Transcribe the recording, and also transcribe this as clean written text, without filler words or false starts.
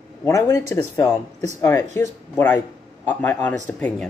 When I went into this film, here's my honest opinion.